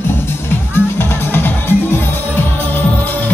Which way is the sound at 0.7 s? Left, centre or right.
Left.